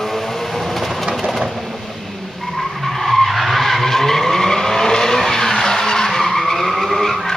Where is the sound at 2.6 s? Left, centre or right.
Centre.